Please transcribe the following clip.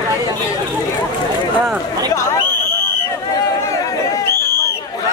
हाँ।